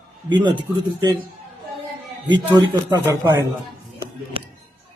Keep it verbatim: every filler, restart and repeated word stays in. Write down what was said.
બિન અધિકૃત રીતે વીજ ચોરી કરતા ઝડપાયેલા.